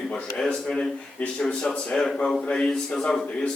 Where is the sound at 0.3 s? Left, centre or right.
Centre.